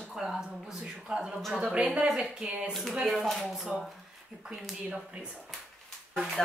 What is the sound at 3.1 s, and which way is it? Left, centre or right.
Speech, centre.